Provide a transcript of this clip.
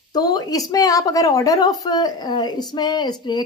तो इसमें आप अगर ऑर्डर ऑफ इसमें।